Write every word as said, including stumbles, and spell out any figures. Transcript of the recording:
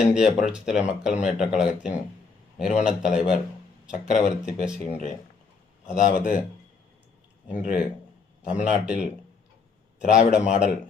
இந்திய புரட்சித்தலைவர் மக்கள் முன்னேற்றக் கழகத்தின் நிறுவனத் தலைவர் சக்கரவர்த்தி பேசுகின்றேன். அதாவது, இன்று தமிழ்நாட்டில் திராவிட மாடல்.